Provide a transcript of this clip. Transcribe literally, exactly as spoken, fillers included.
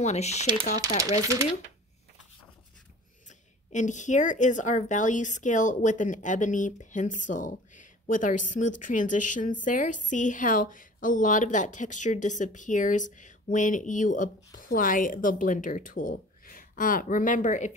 Want to shake off that residue. And here is our value scale with an ebony pencil. With our smooth transitions there, see how a lot of that texture disappears when you apply the blender tool. Uh, remember, if